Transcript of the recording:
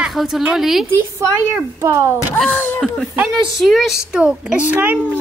Grote lolly. En die fireball. En een zuurstok. Een schuimpje.